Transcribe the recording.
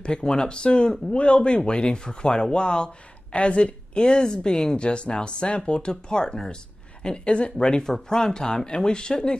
Pick one up soon will be waiting for quite a while, as it is being just now sampled to partners and isn't ready for prime time, and we shouldn't.